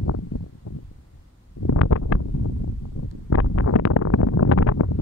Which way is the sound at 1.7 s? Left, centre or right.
Left.